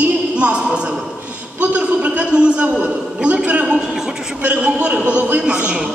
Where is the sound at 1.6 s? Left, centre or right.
Right.